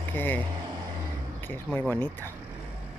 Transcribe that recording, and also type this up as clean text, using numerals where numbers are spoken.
Que es muy bonito.